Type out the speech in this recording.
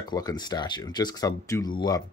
Looking statue, just because I do love